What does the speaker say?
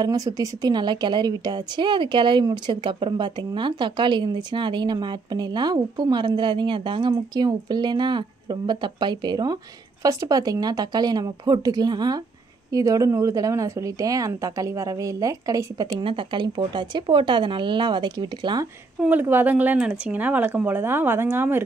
பாருங்க, சுற்றி சுற்றி நல்லா கிளறி விட்டாச்சு. அது கிளறி முடிச்சதுக்கப்புறம் பார்த்திங்கன்னா தக்காளி இருந்துச்சுன்னா அதையும் நம்ம ஆட் பண்ணிடலாம். உப்பு மறந்துடாதீங்க, அதாங்க முக்கியம். உப்பு இல்லைன்னா ரொம்ப தப்பாகி போயிடும். ஃபஸ்ட்டு பார்த்திங்கன்னா தக்காளியை நம்ம போட்டுக்கலாம். இதோட 100 தடவை நான் சொல்லிட்டேன், அந்த தக்காளி வரவே இல்லை. கடைசி பார்த்திங்கன்னா தக்காளியும் போட்டாச்சு. போட்டு அதை நல்லா வதக்கி விட்டுக்கலாம். உங்களுக்கு வதங்கலைன்னு நினச்சிங்கன்னா வழக்கம் போல் தான், வதங்காமல்.